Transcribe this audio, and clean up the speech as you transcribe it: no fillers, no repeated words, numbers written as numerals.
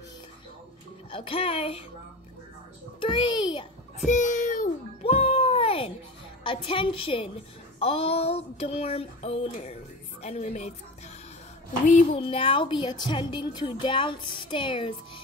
Okay. 3, 2, 1. Attention, all dorm owners and roommates. We will now be attending to downstairs.